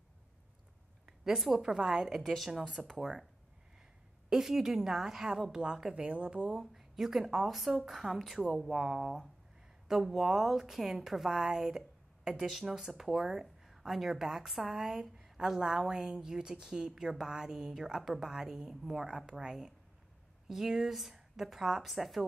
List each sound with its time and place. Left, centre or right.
1.0 s a woman's voice: centre
4.3 s speech: centre
5.9 s speech: right
6.5 s a woman's voice: centre